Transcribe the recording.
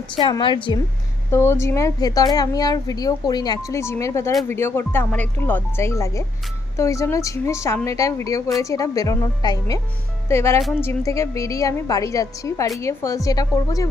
হচ্ছে আমার জিম। তো জিমের ভেতরে আমি আর ভিডিও করিনি, অ্যাকচুয়ালি জিমের ভেতরে ভিডিও করতে আমার একটু লজ্জাই লাগে, তো ওই জন্য জিমের সামনেটায় ভিডিও করেছি, এটা বেরোনোর টাইমে। তো এবার এখন জিম থেকে বেরিয়ে আমি বাড়ি যাচ্ছি। বাড়ি গিয়ে ফার্স্ট যেটা করবো যে